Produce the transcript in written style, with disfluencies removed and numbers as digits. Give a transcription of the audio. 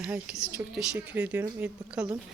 Herkese çok teşekkür ediyorum. Evet bakalım.